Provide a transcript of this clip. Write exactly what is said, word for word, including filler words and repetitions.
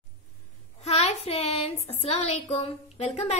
Hi friends, അസ്സലാമു അലൈക്കും. Welcome back.